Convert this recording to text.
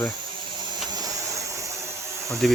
Дивіться.